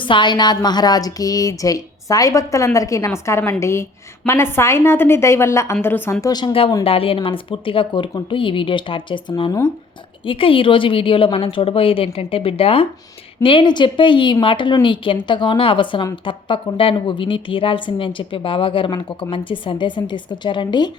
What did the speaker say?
సాయినాథ్ మహారాజ్కి జై. సాయి భక్తులందరికీ నమస్కారం అండి. మన సాయినాథుని దయ వల్ల అందరూ సంతోషంగా ఉండాలి అని మనస్ఫూర్తిగా కోరుకుంటూ ఈ వీడియో స్టార్ట్ చేస్తున్నాను. ఇక ఈరోజు వీడియోలో మనం చూడబోయేది ఏంటంటే, బిడ్డ, నేను చెప్పే ఈ మాటలు నీకెంతగానో అవసరం, తప్పకుండా నువ్వు విని తీరాల్సిందే అని చెప్పి బాబాగారు మనకు ఒక మంచి సందేశం తీసుకొచ్చారండి.